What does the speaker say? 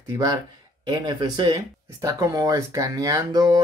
Activar NFC. Está como escaneando.